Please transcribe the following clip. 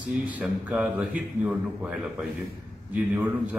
शंकारहित निवडणूक व्हायला पाहिजे. जी निवडणूक.